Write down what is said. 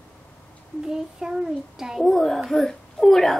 電車みたい。オーラフ、オーラ。